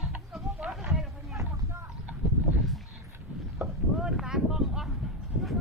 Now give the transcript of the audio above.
โอ้ตากล้องอ่อน